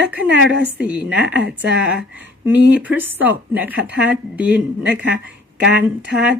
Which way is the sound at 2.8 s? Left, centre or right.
Centre.